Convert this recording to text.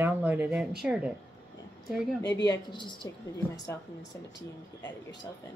Downloaded it and shared it. Yeah. There you go. Maybe I could just take a video myself and then send it to you and you could edit yourself in.